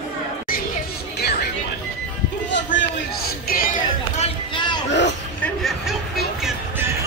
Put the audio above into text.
Scary one. Who's really scared right now? Can you help me get down?